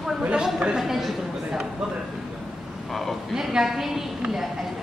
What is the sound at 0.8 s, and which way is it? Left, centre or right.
Speech, centre.